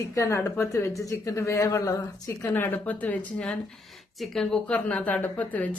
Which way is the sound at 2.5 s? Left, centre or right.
Left.